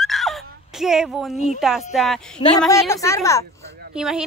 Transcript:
Qué bonita está. No se puede tocar, va. Imagínense.